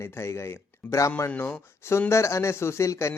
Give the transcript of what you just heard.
થઈ ગઈ. બ્રાહ્મણનું સુંદર અને સુશીલ કન્યા.